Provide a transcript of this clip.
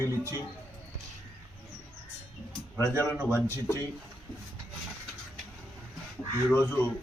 ఇచ్చి ప్రజలను వంచించి ఈరోజు.